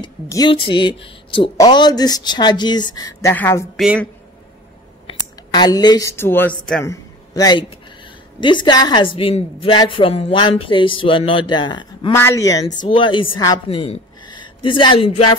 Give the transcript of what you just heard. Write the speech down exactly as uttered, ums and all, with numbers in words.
Guilty to all these charges that have been alleged towards them. Like, this guy has been dragged from one place to another. Malians, what is happening? This guy has been dragged.